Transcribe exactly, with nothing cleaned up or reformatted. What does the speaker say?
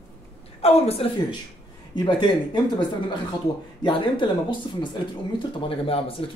أول مسألة فيها ratio. يبقى تاني إمتى بستخدم آخر خطوة؟ يعني إمتى لما أبص في مسألة ال ohmmeter؟ طبعا يا جماعة مسألة.